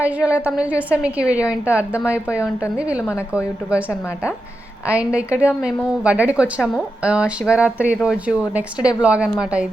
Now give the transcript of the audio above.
యూజువల్గా తమిళ చూస్తే మీకు ఈ వీడియో ఏంటో అర్థమైపోయి ఉంటుంది. వీళ్ళు మనకు యూట్యూబర్స్ అనమాట. అండ్ ఇక్కడ మేము వడ్డడికి వచ్చాము. శివరాత్రి రోజు next day vlog అనమాట ఇది.